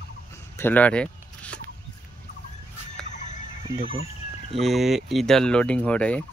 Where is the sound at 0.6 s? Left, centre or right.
Centre.